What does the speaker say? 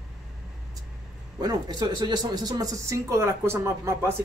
Bueno, esas son más cinco de las cosas más básicas.